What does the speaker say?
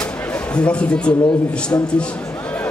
We wachten tot de logo gestemd is.